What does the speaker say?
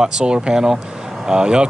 Solar panel. You'll